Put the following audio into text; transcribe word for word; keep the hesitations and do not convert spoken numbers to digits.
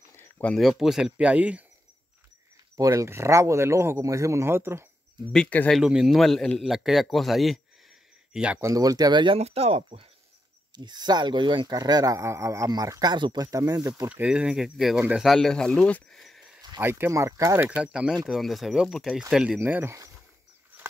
Cuando yo puse el pie ahí, por el rabo del ojo, como decimos nosotros, vi que se iluminó el, el, aquella cosa ahí. Y ya cuando volteé a ver, ya no estaba, pues. Y salgo yo en carrera a, a, a marcar supuestamente, porque dicen que, que donde sale esa luz hay que marcar exactamente donde se vio, porque ahí está el dinero.